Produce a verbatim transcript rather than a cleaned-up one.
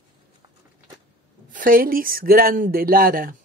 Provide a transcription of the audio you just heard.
Félix Grande Lara.